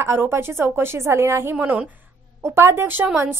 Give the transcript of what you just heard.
आरोपाची चौकशी झाली नाही म्हणून उपाध्यक्ष.